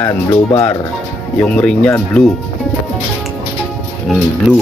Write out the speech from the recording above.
Blue bar. Yung ring niyan, blue. Blue.